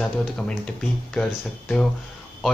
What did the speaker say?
चाहते हो तो कमेंट भी कर सकते हो। और।